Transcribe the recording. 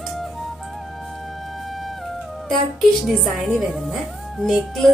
Turkish ഡിസൈനിൽ വരുന്ന necklace.